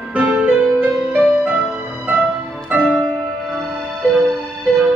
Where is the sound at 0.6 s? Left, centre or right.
Centre.